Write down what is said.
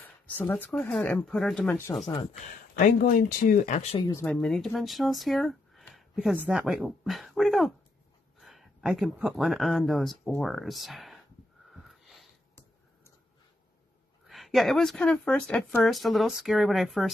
So let's go ahead and put our dimensionals on. I'm going to actually use my mini dimensionals here because that way, where'd it go? I can put one on those oars. Yeah, it was kind of at first a little scary when I first